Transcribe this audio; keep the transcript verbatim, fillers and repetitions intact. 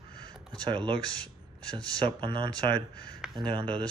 That's how it looks. It says S U P on one side, and then on the other